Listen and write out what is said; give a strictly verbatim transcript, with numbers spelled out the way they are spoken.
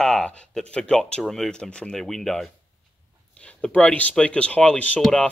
Car that forgot to remove them from their window. The Brodie Speaker's highly sought after.